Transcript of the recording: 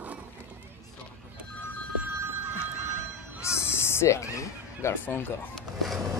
Sick. Got a phone call.